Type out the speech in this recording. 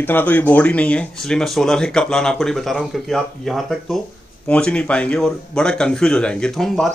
इतना तो ये बोर्ड ही नहीं है, इसलिए मैं 16 लेख का प्लान आपको नहीं बता रहा हूँ, क्योंकि आप यहाँ तक तो पहुँच ही नहीं पाएंगे और बड़ा कंफ्यूज हो जाएंगे। तो हम बात